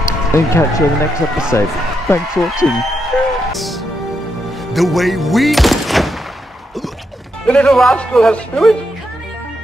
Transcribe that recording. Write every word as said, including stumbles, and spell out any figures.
And catch you on the next episode. Thanks for watching. The way we... The little rascal has spirit.